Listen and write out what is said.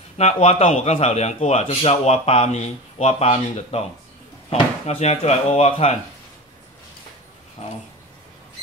那挖洞我刚才有量过了，就是要挖8米，挖8米的洞。好，那现在就来挖挖看。好。